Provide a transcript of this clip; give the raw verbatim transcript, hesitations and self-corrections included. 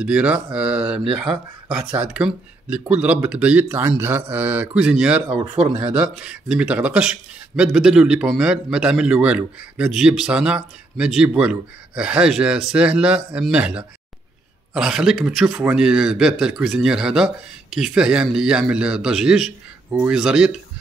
تدبيره آه، مليحة راح تساعدكم لكل ربة بيت عندها آه، cuisinière أو الفرن هذا اللي ما يتغلقش، ما تبدل له les paumelles، ما تعمل له والو، لا تجيب صانع ما تجيب والو، حاجة سهلة مهله. راح نخليكم تشوفوا يعني الباب تاع ال cuisinière هذا كيفاه يعمل يعمل ضجيج ويزريط.